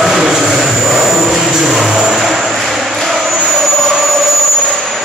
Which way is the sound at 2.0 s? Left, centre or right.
Right.